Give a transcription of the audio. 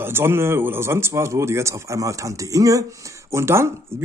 Sonne oder sonst was, wurde jetzt auf einmal Tante Inge. Und dann,